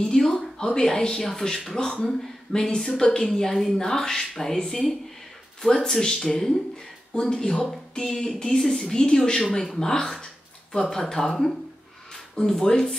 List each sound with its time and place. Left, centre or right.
0.0 s speech: centre
6.0 s speech: centre